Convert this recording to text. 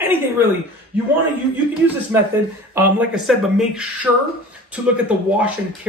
Anything really. You can use this method, like I said, but make sure to look at the wash and care.